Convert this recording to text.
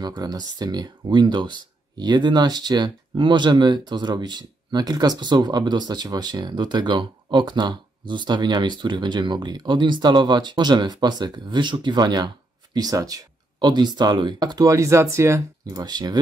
Akurat na systemie Windows 11. Możemy to zrobić na kilka sposobów, aby dostać się właśnie do tego okna z ustawieniami, z których będziemy mogli odinstalować. Możemy w pasek wyszukiwania wpisać odinstaluj aktualizację i właśnie